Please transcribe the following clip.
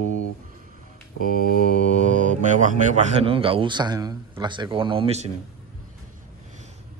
Oh, mewah-mewah ini nggak usah ya. Kelas ekonomis ini.